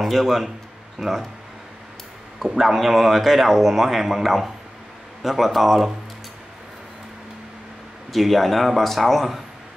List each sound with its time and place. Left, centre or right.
0.0 s speech: centre
2.4 s speech: centre
8.1 s speech: centre